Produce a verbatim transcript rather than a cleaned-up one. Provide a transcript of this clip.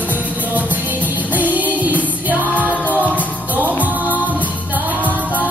Родині нині свято, до мами тата.